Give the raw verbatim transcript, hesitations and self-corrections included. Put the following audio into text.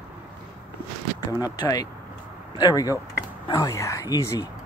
Coming up tight. There we go. Oh yeah, easy.